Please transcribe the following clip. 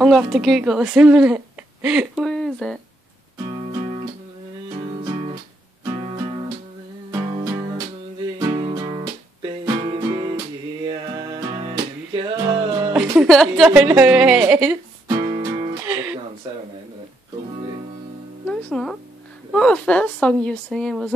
I'm gonna have to Google this in a minute. Where is it? Baby, I'm yours. I don't know who it is. Checking on Serenade, isn't it? Cool for you. No, it's not. Not the first song you were singing was.